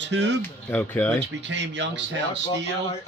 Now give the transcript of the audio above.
Tube, Okay. which became Youngstown Steel.